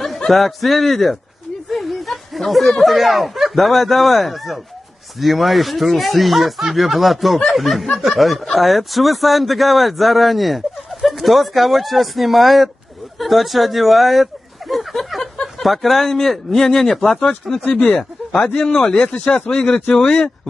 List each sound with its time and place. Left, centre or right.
0.0 s speech: centre
17.6 s speech: left
19.5 s speech: centre
19.9 s speech: left